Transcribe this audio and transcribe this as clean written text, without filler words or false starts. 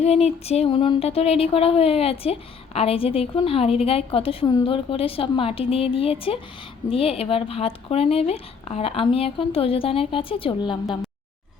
হয়ে নিচ্ছে। উনুনটা তো রেডি করা হয়ে গেছে। আর এই যে দেখুন হাঁড়ির গায়ে কত সুন্দর করে সব মাটি দিয়ে দিয়েছে, দিয়ে এবার ভাত করে নেবে। আর আমি এখন তোজদানের কাছে চললাম।